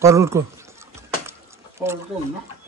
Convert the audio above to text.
करोडको। करोडको हुन्न।